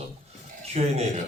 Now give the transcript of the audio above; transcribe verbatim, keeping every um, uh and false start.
큐 앤 에이를.